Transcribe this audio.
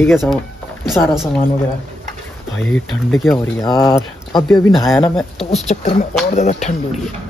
ठीक है सब सारा सामान वगैरह। भाई ठंड क्या हो रही है यार, अभी अभी नहाया ना मैं तो उस चक्कर में और ज़्यादा ठंड हो रही है।